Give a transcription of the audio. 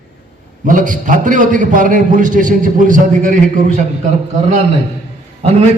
मला खात्री होती की पारनेर पोलीस स्टेशनचे पोलीस अधिकारी हे करणार नाही आणि मी.